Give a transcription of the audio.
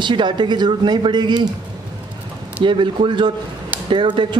किसी डाटे की ज़रूरत नहीं पड़ेगी। ये बिल्कुल जो टेरोटेक्स।